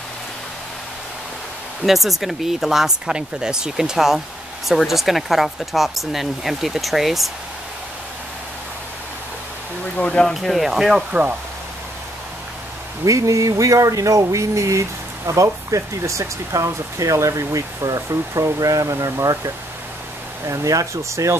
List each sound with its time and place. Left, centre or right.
1.9 s speech: centre
9.9 s speech: centre
10.2 s speech: centre
13.0 s speech: right